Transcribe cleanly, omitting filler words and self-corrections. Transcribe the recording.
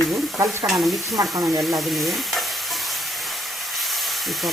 ಕಲ್ಸ್ಕೊಳ್ಳೋಣ, mix ಮಾಡ್ಕೊಳ್ಳೋಣ ಎಲ್ಲದನ್ನೂ ಈ ಥರ.